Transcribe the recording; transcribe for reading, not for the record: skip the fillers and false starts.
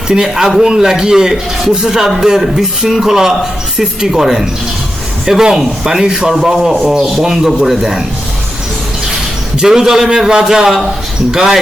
তিনি আগুন লাগিয়ে ক্রুসেডারদের বিশৃঙ্খলা সৃষ্টি করেন এবং পানি সরবরাহ বন্ধ করে দেন। জেরুজালেমের রাজা গাই।